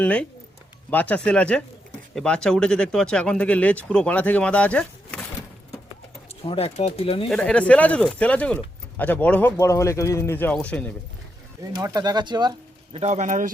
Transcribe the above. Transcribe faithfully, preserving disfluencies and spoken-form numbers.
নেই, বাচ্চা সেল আছে। এই বাচ্চা উঠেছে দেখতে পাচ্ছ, এখন থেকে লেজ পুরো গলা থেকে বাঁধা আছে। সোনাটা একটা তুলে নেই। এটা এটা সেল আছে তো? সেল আছে ওগুলো? আচ্ছা, বড় হোক, বড় হলে কেউ যদি নিতে চায় অবশ্যই নেবে। এই নটটা দেখাচ্ছি এবার, এটাও বেনারসি।